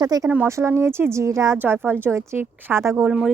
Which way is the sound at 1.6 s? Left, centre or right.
Right.